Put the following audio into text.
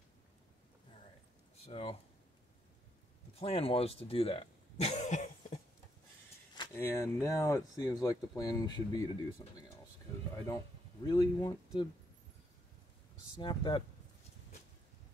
Alright, so the plan was to do that. And now it seems like the plan should be to do something else, because I don't really want to snap that.